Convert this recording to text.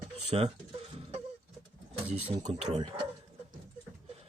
Все. Здійснюємо контроль.